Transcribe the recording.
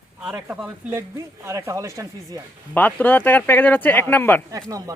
আর একটা পাবে ফ্লেকভি, আর একটা হলস্টাইন ফ্রিজিয়ান। 72,000 টাকার প্যাকেজের হচ্ছে এক নাম্বার। এক নম্বর।